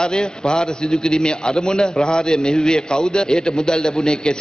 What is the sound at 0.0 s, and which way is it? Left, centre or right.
A man's voice, centre.